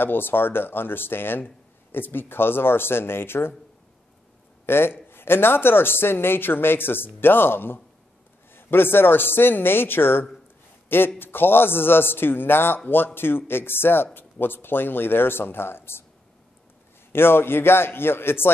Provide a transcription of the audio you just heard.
Bible is hard to understand, it's because of our sin nature. Okay? And not that our sin nature makes us dumb, but it's that our sin nature, it causes us to not want to accept what's plainly there sometimes. You know, it's like